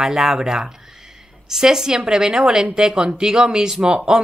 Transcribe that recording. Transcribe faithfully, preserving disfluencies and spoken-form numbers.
Palabra. Sé siempre benevolente contigo mismo o